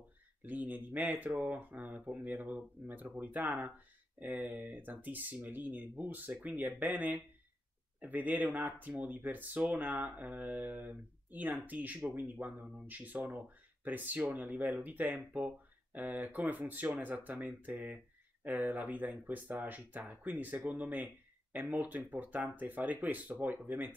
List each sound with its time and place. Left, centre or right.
0.4 s speech: right
1.3 s speech: centre
1.6 s speech: right
20.8 s a sound: right
21.5 s speech: right